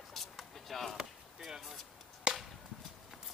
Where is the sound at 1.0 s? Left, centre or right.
Centre.